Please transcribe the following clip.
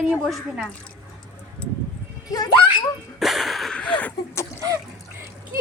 নিয়ে বসবি না। কি হয়েছে? কি?